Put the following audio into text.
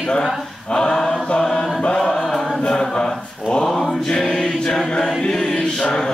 Apad Bandhava Om Jai Jagadish.